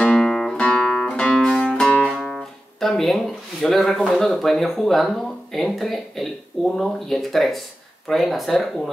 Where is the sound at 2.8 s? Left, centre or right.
Centre.